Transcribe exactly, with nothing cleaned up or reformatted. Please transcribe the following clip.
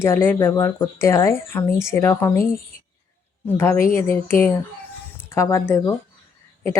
জলের ব্যবহার করতে হয়। আমি সেরকমই ভাবেই এদেরকে খাবার দেবো। এটা।